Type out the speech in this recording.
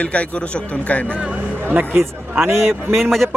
काय करू शकतो आणि काय नाही. नक्कीच. आणि मेन म्हणजे.